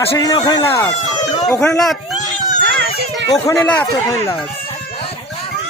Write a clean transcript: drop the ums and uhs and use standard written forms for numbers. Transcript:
আসিস না, ওখানে লাচ, ওখানে লাচ, ওখানে লাচ, ওখানে লাচ।